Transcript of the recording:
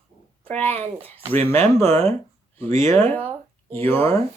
Friends. Remember, we're your